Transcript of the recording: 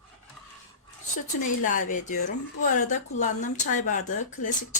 Sütünü ilave ediyorum. Bu arada kullandığım çay bardağı klasik.